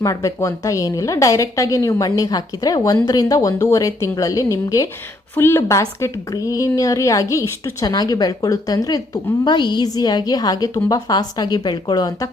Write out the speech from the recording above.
ಮಾಡಬೇಕು ಅಂತ ಏನಿಲ್ಲ. ಡೈರೆಕ್ಟಾಗಿ ನೀವು ಮಣ್ಣಿಗೆ ಹಾಕಿದರೆ 1ರಿಂದ 1.5 ತಿಂಗಳಲ್ಲಿ ನಿಮಗೆ full basket greenery ಆಗಿ ಇಷ್ಟು ಚೆನ್ನಾಗಿ ಬೆಳ್ಕೊಳ್ಳುತ್ತೆ. ಅಂದರೆ ತುಂಬ ಈಸಿಯಾಗಿ ಹಾಗೆ ತುಂಬ ಫಾಸ್ಟಾಗಿ ಬೆಳ್ಕೊಳ್ಳುವಂಥ.